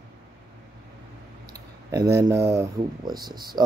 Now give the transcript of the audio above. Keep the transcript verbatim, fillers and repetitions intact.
And then, uh, who was this?